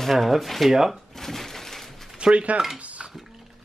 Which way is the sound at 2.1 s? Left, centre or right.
Right.